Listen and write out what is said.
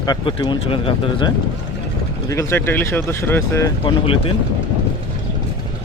কাঠপট্টি মুন্সিগঞ্জ ঘাট ধরে যায়। বিকেল 4টা ইলিশের উদ্দেশ্যে রয়েছে কর্ণফুলী 3।